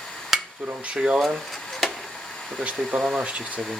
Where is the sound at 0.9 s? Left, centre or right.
Centre.